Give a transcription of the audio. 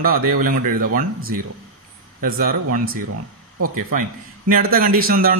അതേപോലെ അങ്ങോട്ട് എഴുതുക, 1 0, SR 1 0 ആണ്. Okay, fine. ഇനി അടുത്ത കണ്ടീഷൻ എന്താണ്?